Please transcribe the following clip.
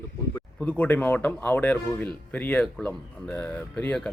புதுக்கோட்டை மாவட்டம் ஆவுடையார் கோவில் பெரிய குளம், அந்த பெரிய